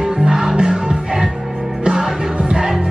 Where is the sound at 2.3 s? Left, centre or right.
Right.